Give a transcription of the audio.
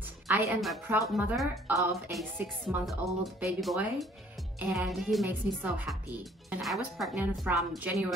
I am a proud mother of a 6-month-old baby boy, and he makes me so happy. And I was pregnant from January.